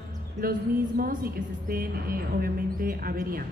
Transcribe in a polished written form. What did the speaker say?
Los mismos y que se estén obviamente averiando.